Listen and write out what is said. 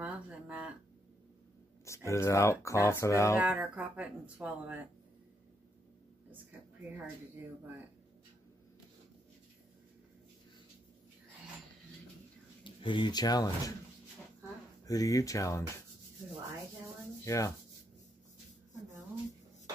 Mouth and not spit it out, cough it out. Or cough it and swallow it. It's pretty hard to do, but. Who do you challenge? Huh? Who do you challenge? Who do I challenge? Yeah. I don't know.